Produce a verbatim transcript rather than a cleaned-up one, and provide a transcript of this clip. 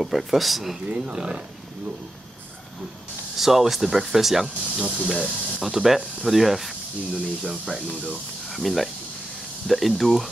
Breakfast? Mm, really not bad. Looks good. So how was the breakfast, Yang? Not too bad. Not too bad? What do you have? Indonesian fried noodle. I mean like the Indo.